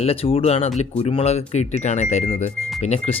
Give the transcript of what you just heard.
നല്ല ചൂടുമാണ്, അതിൽ കുരുമുളകൊക്കെ ഇട്ടിട്ടാണ് തരുന്നത്. പിന്നെ.